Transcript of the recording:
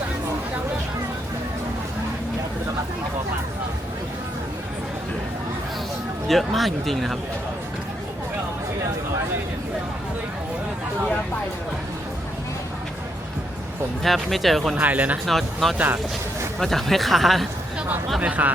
เยอะมากจริงๆนะครับ ผมแทบไม่เจอคนไทยเลยนะ นอกจากแม่ค้า แม่ค้า